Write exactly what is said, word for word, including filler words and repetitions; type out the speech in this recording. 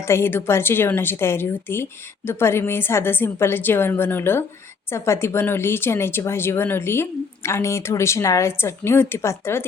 आता ही दुपारची जेवणाची तयारी होती. दुपारी मी साधं सिंपलच जेवण बनवलं. चपाती बनवली, चण्याची भाजी बनवली आणि थोडीशी नारळाची चटणी होती पातळ.